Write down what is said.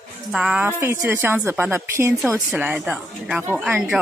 拿废弃的箱子把它拼凑起来的，然后按照。